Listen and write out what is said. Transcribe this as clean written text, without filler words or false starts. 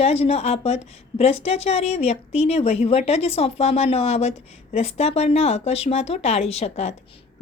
જ ન આપત, ભ્રષ્ટાચારી વ્યક્તિને વહીવટ જ સોંપવામાં ન આવત, રસ્તા પરના અકસ્માતો ટાળી શકાત.